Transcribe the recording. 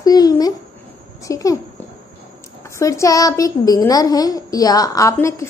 Field में, ठीक है। फिर चाहे आप एक बिगनर हैं या आपने